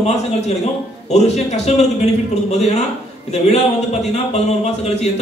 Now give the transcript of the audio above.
மாசம் கழிச்சு கிடைக்கும். ஒரு விஷயம் கஸ்டமருக்கு பெனிஃபிட் கொடுக்கும்போது, ஏன்னா இந்த விழா வந்து பாத்தீங்கன்னா 11 மாசம் கழிச்சு.